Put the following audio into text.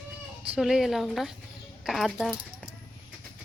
চলে এলাম আমরা, কাদা।